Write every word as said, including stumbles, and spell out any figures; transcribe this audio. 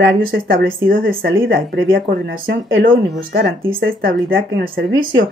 Horarios establecidos de salida y previa coordinación, el ómnibus garantiza estabilidad en el servicio.